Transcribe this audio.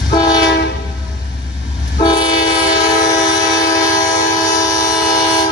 (no speech)